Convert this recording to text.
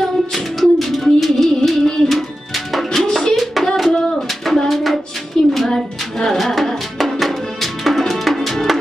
청춘이 아쉽다고 말하지 마라.